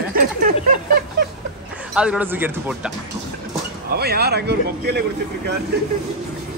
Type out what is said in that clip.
அது கூட தூக்கி எடுத்து போட்டான். அவன் யார் அங்க ஒரு மொக்கையில குடிச்சிட்டு இருக்காரு.